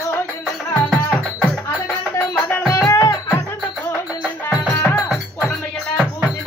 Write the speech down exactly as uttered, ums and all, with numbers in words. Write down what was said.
போய் நின்னானா. அதை கண்டு மதல்கர அசந்து போய் நின்னானா. உடம்பையில பூசி.